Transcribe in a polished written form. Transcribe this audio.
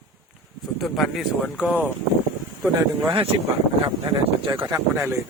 ส่วนต้นพันธุ์ที่สวนก็ ต้นละ150 บาทนะครับท่านใดสนใจก็ทักมาได้เลย